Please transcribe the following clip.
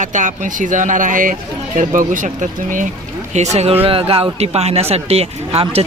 आता आपण शिजवणार आहे. तर बघू शकता तुम्ही, हे सगळं गावठी पाहण्यासाठी आमच्या.